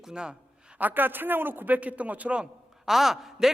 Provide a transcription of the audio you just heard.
있구나. 아까 찬양으로 고백했던 것처럼 아, 내